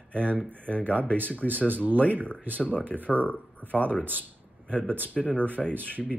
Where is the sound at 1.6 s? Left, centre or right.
Right.